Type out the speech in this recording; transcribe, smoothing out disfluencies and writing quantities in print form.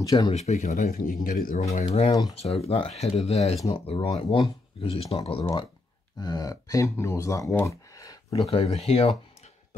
Generally speaking, I don't think you can get it the wrong way around. So that header there is not the right one because it's not got the right pin, nor is that one. If we look over here,